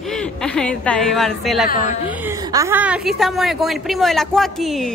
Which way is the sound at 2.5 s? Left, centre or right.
Centre.